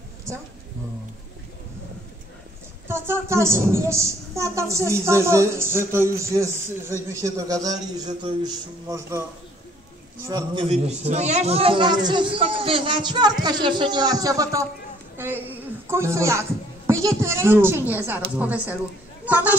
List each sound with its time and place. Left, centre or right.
2.9 s a woman's voice: centre
10.2 s a man's voice: centre